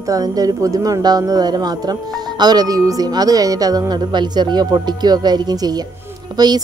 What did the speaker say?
അതിന്റെ ഒരു പുതുമ ഉണ്ടാകുന്നത് വരെ മാത്രം അവരത് യൂസ് ചെയ്യും. അത് കഴിഞ്ഞിട്ട് അതങ്ങോട്ട് വലിച്ചെറിയോ പൊട്ടിക്കുകയോ ഒക്കെ ആയിരിക്കും ചെയ്യുക. അപ്പോൾ ഈ